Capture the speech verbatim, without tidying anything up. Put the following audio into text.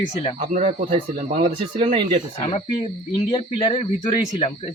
ছিলাম। আপনারা কোথায় ছিলেন? বাংলাদেশে ছিলেন না ইন্ডিয়াতে ছিলেন? আমরা পি- ইন্ডিয়ার পিলারের ভিতরেই ছিলাম।